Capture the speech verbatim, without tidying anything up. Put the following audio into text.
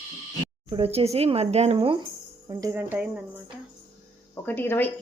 ఇప్పుడు వచ్చేసి మధ్యాహ్నము ఒంటి గంట అయిందనమాట, ఒకటి ఇరవై.